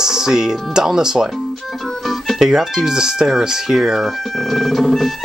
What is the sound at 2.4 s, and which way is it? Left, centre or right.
Speech, centre.